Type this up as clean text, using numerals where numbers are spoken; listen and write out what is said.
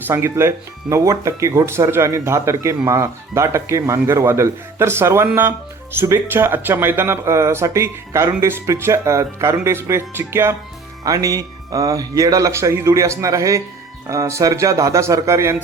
सांगितलंय 90% घोट सर्जा आणि 10% मानगर वादल. तर सर्वांना शुभेच्छा आजच्या मैदानासाठी. कारुंडे एक्सप्रेस चिक्या आणि येडा लक्ष ही जोडी असणार आहे. सर्जा दादा सरकार यांचा.